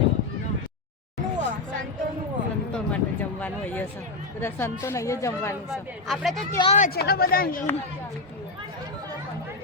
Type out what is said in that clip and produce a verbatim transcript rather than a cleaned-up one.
સંતો માટે જમવાનું અહીંયા છે. બધા સંતોને અહીંયા જમવાનું છે. આપણે તો ત્યાં છે ને બધા અહીં.